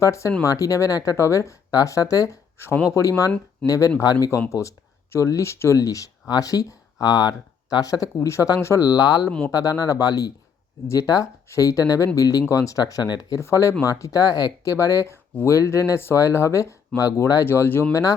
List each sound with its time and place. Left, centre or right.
0.0 s speech: left
4.4 s speech: left
12.8 s speech: left
13.4 s speech: left
17.0 s speech: left
17.4 s speech: left